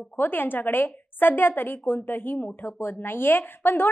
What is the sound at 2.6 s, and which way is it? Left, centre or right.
A woman's voice, left.